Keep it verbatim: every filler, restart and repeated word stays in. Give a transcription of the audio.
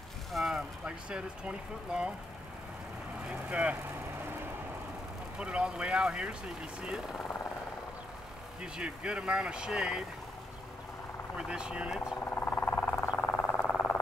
Um, like I said, it's twenty foot long. It, uh, I'll put it all the way out here so you can see it. Gives you a good amount of shade for this unit.